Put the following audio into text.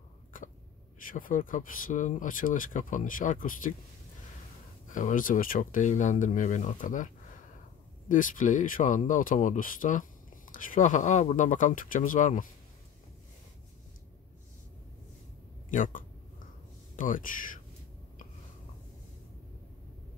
Şoför kapısının açılış kapanışı, akustik ıvır zıvır, çok da ilgilendirmiyor beni o kadar. Display şu anda otomodusta. Sprache, buradan bakalım Türkçemiz var mı? Yok. Deutsch.